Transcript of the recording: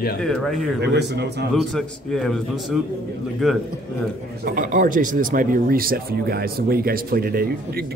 Yeah, right here. They wasted no time. Blue tux. Yeah, it was blue suit. Looked good. Yeah. RJ said this might be a reset for you guys, the way you guys play today.